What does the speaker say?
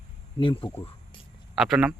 নিমপুকুর। আপনার নাম?